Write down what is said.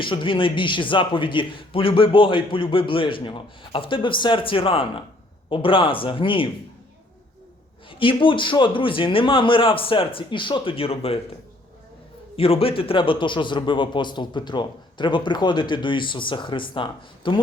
Що дві найбільші заповіді: полюби Бога і полюби ближнього. А в тебе в серці рана, образа, гнів. І будь-що, друзі, нема мира в серці. І що тоді робити? І робити треба то, що зробив апостол Петро. Треба приходити до Ісуса Христа. Тому